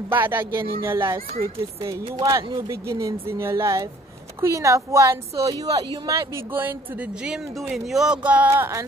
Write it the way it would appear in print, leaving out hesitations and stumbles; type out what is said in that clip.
Bad again in your life, Spirit is saying. You want new beginnings in your life. Queen of Wands. So you might be going to the gym, doing yoga and